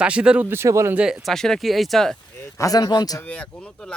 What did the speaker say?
চাষিদের উদ্দেশ্যে বলেন যে চাষিরা কি এই হাসান পঞ্চাশ এখনো তো।